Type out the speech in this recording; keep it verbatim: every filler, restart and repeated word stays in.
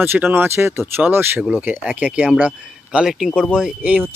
ছিটানো আছে। তো চলো সেগুলোকে একে একে আমরা কালেক্টিং করব। এই হচ্ছে।